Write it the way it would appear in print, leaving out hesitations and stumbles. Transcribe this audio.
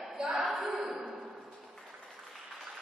Ян Юй.